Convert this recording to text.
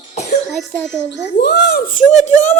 Kaç saat oldu? Wow, şu video.